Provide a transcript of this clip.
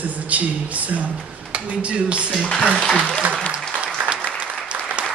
Has achieved. So we do say thank you to her.